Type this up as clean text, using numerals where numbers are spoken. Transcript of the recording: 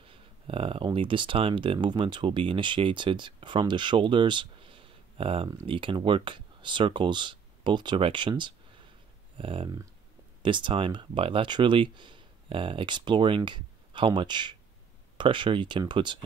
Only this time the movement will be initiated from the shoulders. You can work circles both directions, this time bilaterally, exploring how much pressure you can put.